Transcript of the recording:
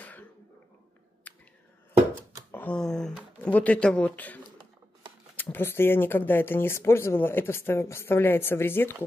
Вот это вот. Просто я никогда это не использовала. Это вставляется в розетку.